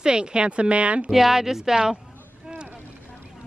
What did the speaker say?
Think, handsome man. Yeah, I just fell.